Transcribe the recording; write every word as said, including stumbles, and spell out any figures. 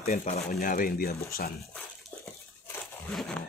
Para kunyari hindi nabuksan.